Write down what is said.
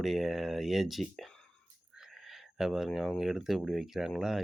AG பாருங்க, அவங்க எடுத்து இப்படி வைக்கிறாங்களா.